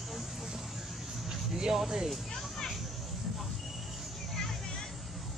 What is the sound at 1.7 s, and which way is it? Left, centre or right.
Speech, centre.